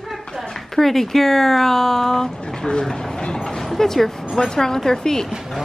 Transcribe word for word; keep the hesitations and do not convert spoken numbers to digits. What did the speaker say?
Pretty girl. Look at your, what's wrong with her feet?